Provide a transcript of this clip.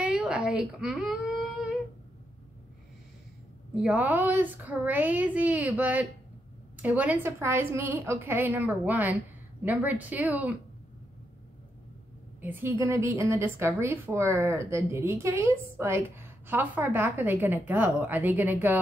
Like, y'all is crazy, but it wouldn't surprise me. Okay, number one. Number two, is he gonna be in the discovery for the Diddy case? Like, how far back are they gonna go? Are they gonna go?